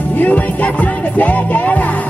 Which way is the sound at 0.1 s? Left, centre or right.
Left.